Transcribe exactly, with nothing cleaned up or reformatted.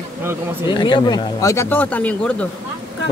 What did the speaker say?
No, ¿cómo así? Sí, mira, pues, ahorita todos están bien gordos.